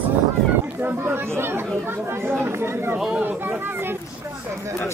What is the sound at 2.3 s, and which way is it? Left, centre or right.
Speech, right.